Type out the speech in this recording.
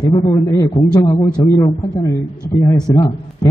대법원의 공정하고 정의로운 판단을 기대하였으나.